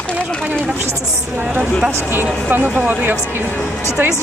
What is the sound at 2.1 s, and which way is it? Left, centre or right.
Speech, right.